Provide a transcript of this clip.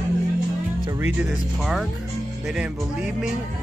To redo this park. They didn't believe me.